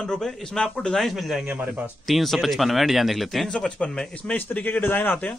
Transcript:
रुपए। इसमें आपको डिजाइन मिल जाएंगे हमारे पास। ये देखिए 355 में डिजाइन देख लेते हैं। 355 में इसमें इस तरीके के डिजाइन आते हैं।